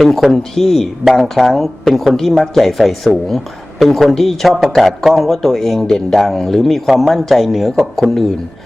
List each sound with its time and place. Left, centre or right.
0.0 s a man's voice: centre